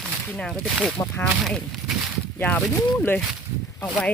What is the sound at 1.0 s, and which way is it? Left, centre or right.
Speech, left.